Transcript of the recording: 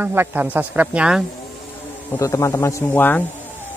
Like dan subscribe-nya untuk teman-teman semua.